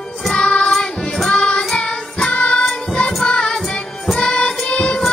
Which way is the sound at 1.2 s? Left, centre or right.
Centre.